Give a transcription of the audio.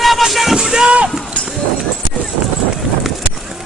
Muda.